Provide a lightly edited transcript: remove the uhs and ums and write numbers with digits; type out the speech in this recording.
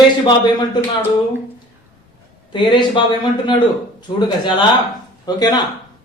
తేరేష్ బాబు ఏమంటున్నాడు? తేరేష్ బాబు ఏమంటున్నాడు? చూడు గజాలా, ఓకేనా?